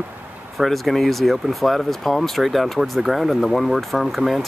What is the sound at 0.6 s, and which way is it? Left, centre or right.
Speech, centre.